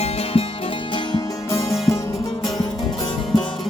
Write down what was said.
(no speech)